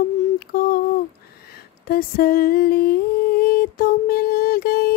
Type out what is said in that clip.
हमको तसल्ली तो मिल गई।